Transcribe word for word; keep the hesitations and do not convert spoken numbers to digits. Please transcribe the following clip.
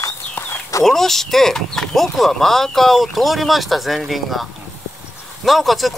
下ろして僕はマーカーを通りました、前輪が。なおかつ。